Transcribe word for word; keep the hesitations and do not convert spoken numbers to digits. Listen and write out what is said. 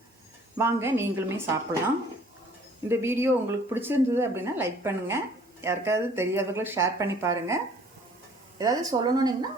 வாங்க, நீங்களுமே சாப்பிட்லாம். இந்த வீடியோ உங்களுக்கு பிடிச்சிருந்தது அப்படின்னா லைக் பண்ணுங்கள். யாருக்காவது தெரியாதவங்களுக்கு ஷேர் பண்ணி பாருங்கள். ஏதாவது சொல்லணுன்னீங்கன்னா.